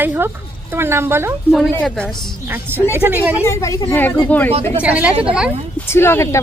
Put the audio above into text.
যাই হোক, তোমার নাম বলো। মনিকা দাস। আচ্ছা, এখানে বাড়ি? হ্যাঁ, ঘুঘুমারিতে। চ্যানেল আছে তোমার? ছিল আগেরটা।